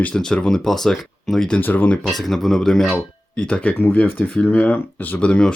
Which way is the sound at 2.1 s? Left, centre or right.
Centre.